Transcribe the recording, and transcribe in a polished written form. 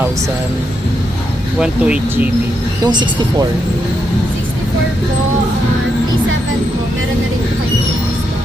128 GB. Yung 64. 64 po, 37 po. Meron na rin po kayo.